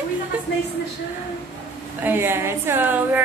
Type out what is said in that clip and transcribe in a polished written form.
Uy, nakaslice na siya. Ayan. So, we're